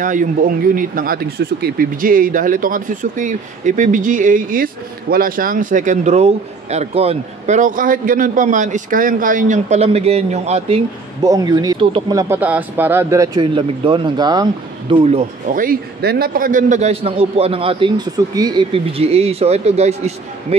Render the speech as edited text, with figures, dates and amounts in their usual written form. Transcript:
Yung buong unit ng ating Suzuki APV GA dahil itong ating Suzuki APV GA is wala siyang second row aircon. Pero kahit ganun pa man is kayang-kaya niyang palamigin yung ating buong unit. Tutok mo lang pataas para diretso yung lamig doon hanggang dulo. Okay? Then napakaganda guys ng upuan ng ating Suzuki APV GA. So ito guys is made